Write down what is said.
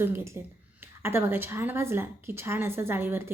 घेतलेत. आता बघा छान भाजला की छान असा जाळीवरती.